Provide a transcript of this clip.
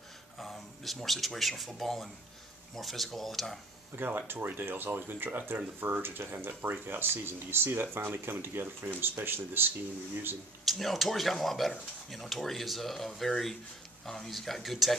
Just more situational football and more physical all the time. A guy like Torry Dale's always been out there on the verge of having that breakout season. Do you see that finally coming together for him, especially the scheme you're using? You know, Torry's gotten a lot better. You know, Torry is a very, he's got good